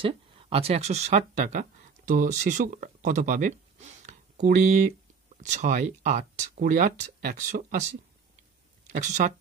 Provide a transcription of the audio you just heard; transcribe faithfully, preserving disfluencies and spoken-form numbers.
আছে একশো ষাট টাকা। তো শিশু কত পাবে? কুড়ি ছয় আট, কুড়ি আট একশো আশি, একশো ষাট।